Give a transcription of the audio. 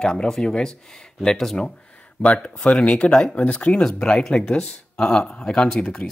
Camera for you guys, let us know. But for a naked eye, when the screen is bright like this, I can't see the crease.